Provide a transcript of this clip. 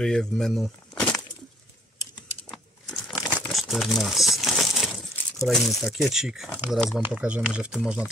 Kryje w menu 14. Kolejny pakiecik. Zaraz Wam pokażemy, że w tym można.